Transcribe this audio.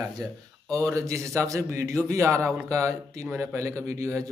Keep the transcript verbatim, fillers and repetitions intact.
आज। और जिस हिसाब से वीडियो भी आ रहा उनका, तीन महीने पहले का वीडियो है।